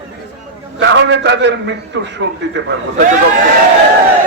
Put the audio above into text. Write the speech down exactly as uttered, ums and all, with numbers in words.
তাহলে তাদের মৃত্যুর শোধ দিতে পারবো, তাদের রক্ত।